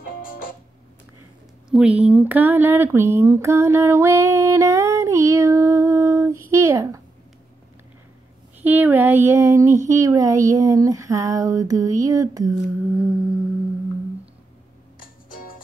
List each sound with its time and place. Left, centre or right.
0.0 s music: left
1.7 s speech: centre
8.6 s speech: centre